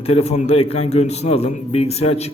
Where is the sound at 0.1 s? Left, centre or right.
Left.